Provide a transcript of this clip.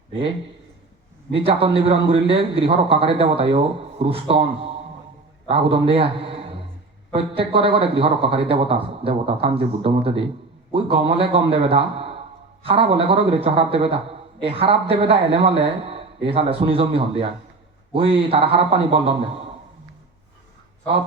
De, nirjaton nibiron gurile griho rokkakari debotayo ruston, ragudon de ai. Prottek ghore ghore griho rokkakari debota, debota than je Buddho mote de. Ui gom ole gom debeda, harap ole ghoro girosso harap debeda. Ei harap debeda ele male, ei sale suni jommi hon de ai. Ui tara harap pani bol don de. Sob.